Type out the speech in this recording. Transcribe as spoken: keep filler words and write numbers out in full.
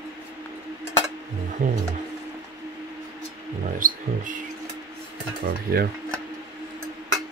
Mm-hmm. Nice things above here.